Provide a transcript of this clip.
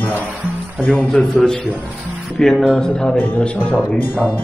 它就用这遮起来。这边呢是它的一个小小的浴缸。